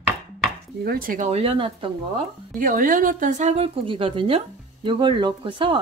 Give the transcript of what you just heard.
이걸 제가 얼려놨던 거, 이게 얼려놨던 사골국이거든요. 이걸 넣고서